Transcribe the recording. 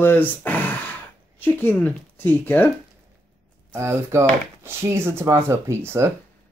Chicken tikka. We've got cheese and tomato pizza.